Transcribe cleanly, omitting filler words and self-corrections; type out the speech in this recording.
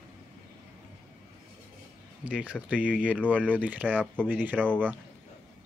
देख सकते हो ये येलो येलो दिख रहा है, आपको भी दिख रहा होगा।